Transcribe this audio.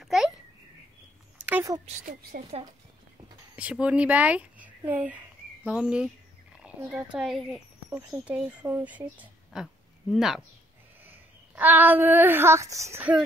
Oké? Even op de stoep zetten. Is je broer niet bij? Nee. Waarom niet? Omdat hij op zijn telefoon zit. Oh, nou. Ah, mijn hart.